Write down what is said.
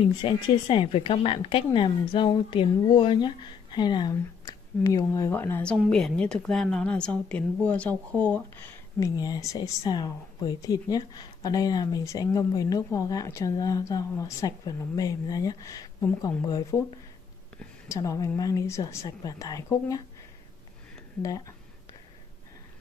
Mình sẽ chia sẻ với các bạn cách làm rau tiến vua nhé, hay là nhiều người gọi là rong biển nhưng thực ra nó là rau tiến vua, rau khô. Mình sẽ xào với thịt nhé. Ở đây là mình sẽ ngâm với nước vo gạo cho rau nó sạch và nó mềm ra nhé. Ngâm khoảng 10 phút. Sau đó mình mang đi rửa sạch và thái khúc nhé. Đấy.